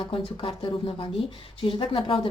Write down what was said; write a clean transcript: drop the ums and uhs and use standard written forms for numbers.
Na końcu kartę równowagi, czyli że tak naprawdę.